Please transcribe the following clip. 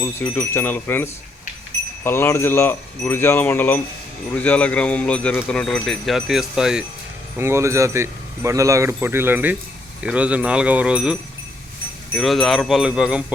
Bulls YouTube channel friends. Palnadu జిల్లా గురజాల మండలం గురజాల గ్రామంలో జరుగుతున్నటువంటి జాతీయ స్థాయి ఒంగోలు జాతి బండలాగుడు పోటీలండి. ఈరోజు నాలుగవ రోజు. ఈరోజు ఆరుపాళ్ళ విభాగం.